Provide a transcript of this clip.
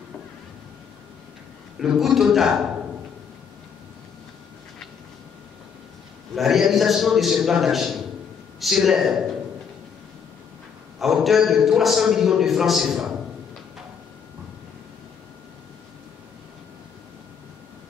Le coût total pour la réalisation de ce plan d'action s'élève à hauteur de 300 millions de francs CFA.